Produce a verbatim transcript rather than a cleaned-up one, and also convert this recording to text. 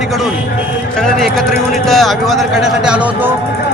कडून सगळ्यांनी एकत्र येऊन इथं अभिवादन करण्यासाठी आलो होतो.